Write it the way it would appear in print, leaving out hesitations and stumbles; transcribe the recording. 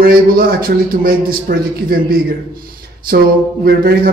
We're able actually to make this project even bigger. So we're very happy.